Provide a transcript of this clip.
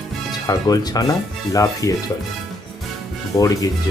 ছাগলছানা লাফিয়ে চলে। বর্গীর।